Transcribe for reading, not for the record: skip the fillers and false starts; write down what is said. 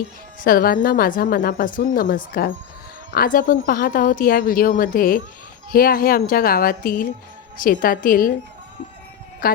सर्वांना माझा मनापासून नमस्कार. आज आपण पाहत आहोत या व्हिडिओमध्ये, हे आहे आमच्या गावातील शेतातील.